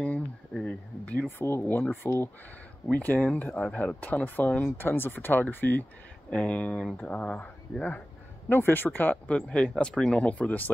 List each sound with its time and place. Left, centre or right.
0.0 s a sound: centre
1.7 s speech: left
4.7 s speech: left
8.5 s speech: left